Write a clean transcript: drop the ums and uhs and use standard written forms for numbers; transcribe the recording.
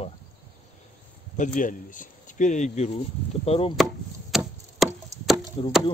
Подвялились. Теперь я их беру топором, рублю.